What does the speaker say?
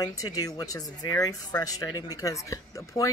To do, which is very frustrating because the point